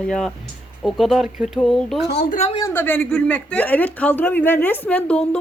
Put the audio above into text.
Ya o kadar kötü oldu. Kaldıramıyorsun da beni gülmekte. Ya evet, kaldıramıyorum. Ben resmen dondum.